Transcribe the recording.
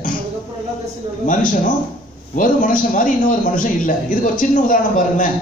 அதுக்கப்புறம் எல்லா தேசத்திலும் மனுஷனும் ஒரு மனுஷன் மாதிரி இன்னொரு மனுஷன் இல்லை. இதுக்கு ஒரு சின்ன உதாரணம் பாருங்களேன்.